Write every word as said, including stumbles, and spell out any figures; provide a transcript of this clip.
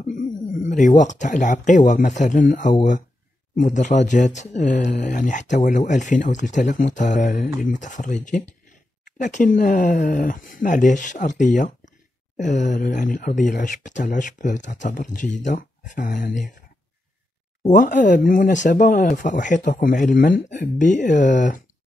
رواق تاع ألعاب قوى مثلا أو مدرجات، يعني حتى ولو ألفين أو ثلاثة آلاف للمتفرجين. لكن معليش، أرضية يعني الأرضية العشب تاع العشب تعتبر جيدة. فيعني وبالمناسبة فأحيطكم علما ب.